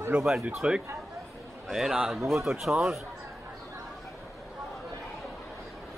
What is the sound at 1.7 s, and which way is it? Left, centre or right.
A man's voice, centre.